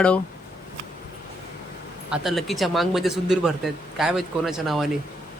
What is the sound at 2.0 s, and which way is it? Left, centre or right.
Speech, centre.